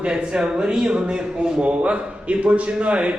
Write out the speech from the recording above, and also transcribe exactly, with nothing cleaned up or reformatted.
Знаходяться в рівних умовах і починають.